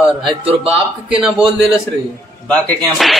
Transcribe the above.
है तोर बाप के केना बोल देलस रे? बाप के क्या?